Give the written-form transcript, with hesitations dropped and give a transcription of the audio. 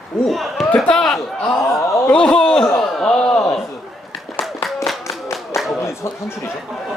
오! 됐다! 아. 오호! 아. 저분이 선출이죠?